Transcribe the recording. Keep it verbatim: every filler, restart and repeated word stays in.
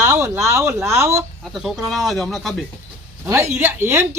લાવો લાવો લાવો. આ તો છોકરા ના આવે હમણાં ખબર. હવે ઈરા એમ.